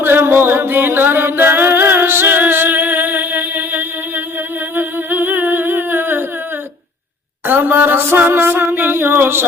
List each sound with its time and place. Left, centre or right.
0.0 s music: right
4.7 s humming: right
7.4 s a sound: right